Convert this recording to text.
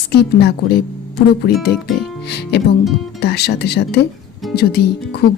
skip না করে পুরোপুরি দেখবে এবং তার সাথে সাথে যদি খুব